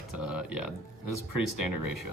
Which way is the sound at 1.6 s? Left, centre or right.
Left.